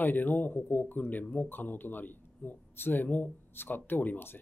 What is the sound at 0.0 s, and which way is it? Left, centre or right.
Speech, left.